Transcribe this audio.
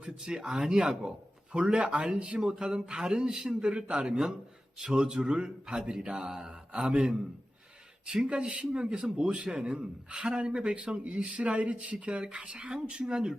듣지 아니하고 본래 알지 못하던 다른 신들을 따르면 저주를 받으리라. 아멘. 지금까지 신명기에서 모세는 하나님의 백성 이스라엘이 지켜야 할 가장 중요한